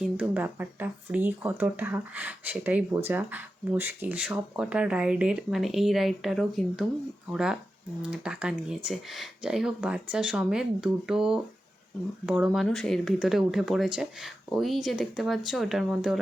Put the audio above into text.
কিন্তু ব্যাপারটা ফ্রি কতটা সেটাই বোঝা মুশকিল। সব কটা রাইডের, মানে এই রাইডটারও কিন্তু ওরা টাকা নিয়েছে। যাই হোক, বাচ্চা সমেত দুটো বড় মানুষ এর ভিতরে উঠে পড়েছে। ওই যে দেখতে পাচ্ছ ওটার মধ্যে ওরা।